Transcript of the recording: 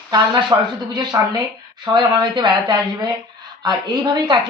কালনা সরস্বতী পুজোর সামনে সবাই আমার বাড়িতে বেড়াতে আসবে। আর এইভাবেই কাকিমা।